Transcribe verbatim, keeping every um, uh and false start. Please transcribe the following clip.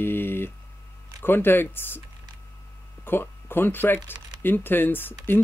Contacts, Co- Contract Intense.